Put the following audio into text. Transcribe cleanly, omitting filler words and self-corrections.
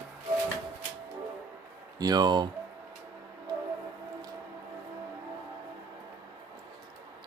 Joo.